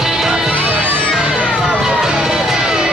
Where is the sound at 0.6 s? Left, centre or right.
Right.